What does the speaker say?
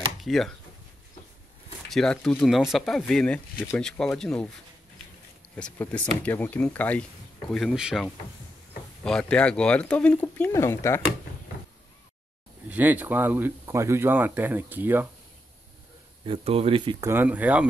Aqui, ó. Tirar tudo não, só pra ver, né? Depois a gente cola de novo. Essa proteção aqui é bom que não cai coisa no chão. Ó, até agora não tô vendo cupim não, tá? Gente, com a ajuda de uma lanterna aqui, ó. Eu tô verificando, realmente.